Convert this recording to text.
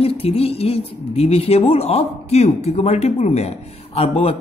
3 is divisible of q, क्योंकि multiple में है। और।